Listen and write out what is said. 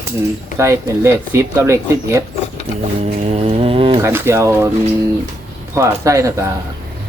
ใส่เป็นเลข10กับเลข11 อืม คันเจียวพ่อใส่แล้วก็